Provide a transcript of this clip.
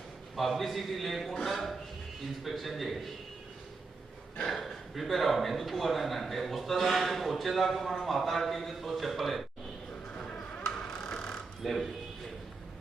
Publicity లేకుండా inspection చేయండి, prepare అవ్వండి. ఎందుకు అని అంటే వస్తుందా అంటే వచ్చేదాకా మనం అథారిటీతో చెప్పలేదు. లేవు.